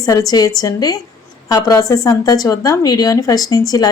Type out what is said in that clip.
Serve చేయొచ్చండి. ఆ process అంతా చూద్దాం. వీడియోని ఫస్ట్ నుంచి.